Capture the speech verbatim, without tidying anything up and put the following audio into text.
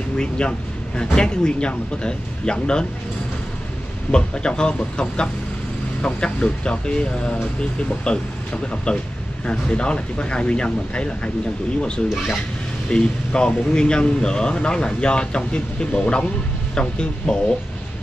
Nguyên nhân à, các cái nguyên nhân mà có thể dẫn đến mực ở trong hộp mực không cấp không cấp được cho cái cái cái bột từ trong cái hộp từ à, thì đó là chỉ có hai nguyên nhân mình thấy là hai nguyên nhân chủ yếu hồi xưa mình gặp. Thì còn một nguyên nhân nữa đó là do trong cái cái bộ đóng, trong cái bộ.